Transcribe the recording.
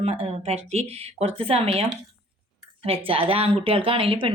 പുരട്ടി കുറച്ച് സമയം വെച്ചാൽ അത് ആൺകുട്ടികൾക്കാണെങ്കിലും.